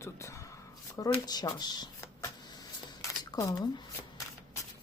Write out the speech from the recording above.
Тут король чаш. Цікаво.